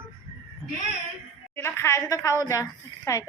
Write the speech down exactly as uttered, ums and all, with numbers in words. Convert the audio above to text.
तिला खायचं तर खाऊ द्या. काय.